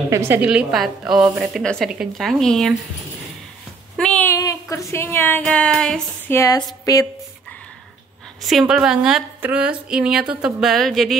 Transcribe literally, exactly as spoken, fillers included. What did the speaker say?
Udah bisa dilipat. Oh, berarti nggak usah dikencangin. Nih kursinya guys, ya speed. Simple banget. Terus ininya tuh tebal, jadi.